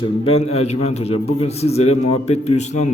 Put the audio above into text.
Ben Ercüment Hoca. Bugün sizlere muhabbet büyüsünü